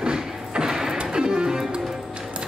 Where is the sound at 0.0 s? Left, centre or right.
Right.